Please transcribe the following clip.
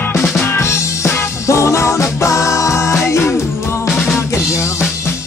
Born on the bayou. Oh, now get it, girl.